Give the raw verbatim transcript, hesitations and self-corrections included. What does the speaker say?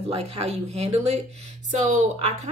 Like how you handle it. So I kind